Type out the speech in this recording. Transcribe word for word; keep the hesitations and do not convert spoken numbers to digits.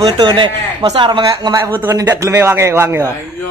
Putune, masa arep ngemek putune ndak gelem ewang-ewang ya.